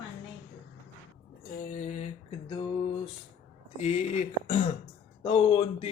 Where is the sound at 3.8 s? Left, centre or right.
Left.